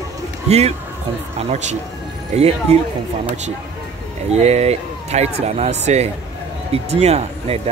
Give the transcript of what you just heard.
Heal Komfo Anokye, ɛyɛ Heal Komfo Anokye, ɛyɛ title anaasɛ edin a na ɛda.